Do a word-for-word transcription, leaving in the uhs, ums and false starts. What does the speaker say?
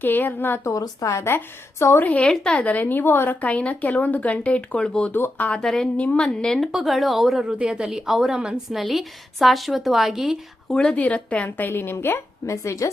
ಕೇರ್ನ ತೋರಿಸ್ತಾ ಇದೆ. ಸೊ ಅವ್ರು ಹೇಳ್ತಾ ಇದ್ದಾರೆ, ನೀವು ಅವರ ಕೈನ ಕೆಲವೊಂದು ಗಂಟೆ ಇಟ್ಕೊಳ್ಬೋದು, ಆದರೆ ನಿಮ್ಮ ನೆನಪುಗಳು ಅವರ ಹೃದಯದಲ್ಲಿ, ಅವರ ಮನಸ್ಸಿನಲ್ಲಿ ಶಾಶ್ವತವಾಗಿ ಉಳಿದಿರುತ್ತೆ ಅಂತ ಇಲ್ಲಿ ನಿಮ್ಗೆ ಮೆಸೇಜಸ್.